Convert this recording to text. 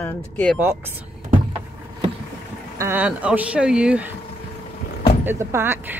And gearbox. And I'll show you at the back.